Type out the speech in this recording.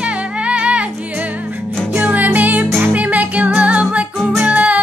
Yeah. You and me, baby, making love like gorilla.